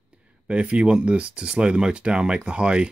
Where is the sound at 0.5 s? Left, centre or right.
Right.